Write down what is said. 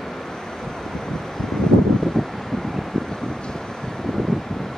(no speech)